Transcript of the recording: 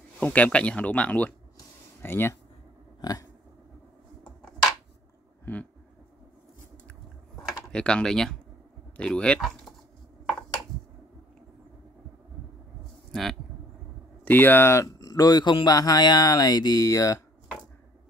Không kém cạnh như hàng đấu mạng luôn. Đấy nhá. Đấy. Cái căng đây nhá, đầy đủ hết. Đấy. Thì đôi 032A này thì.